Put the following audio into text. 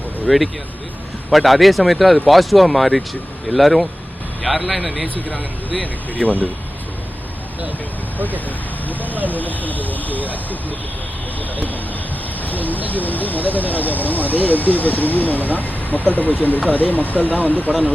வேடிக்கையாக இருந்தது. பட் அதே சமயத்தில் அது பாசிட்டிவாக மாறிடுச்சு. எல்லாரும் யாரெல்லாம் என்னை நேசிக்கிறாங்கன்றது எனக்கு தெரிய வந்தது. Okay sir. முதல் நாள் விமர்சனத்துக்கு வந்து அச்சு கொடுத்து வந்து தடை பண்ணாங்க. ஸோ இன்னைக்கு வந்து மதகஜ ராஜா படம் அதே எஃப்டிஎஃப்எஸ் ரிவ்யூனால தான் மக்கள்கிட்ட போய் சேர்ந்துருக்கு. அதே மக்கள் தான் வந்து படம்.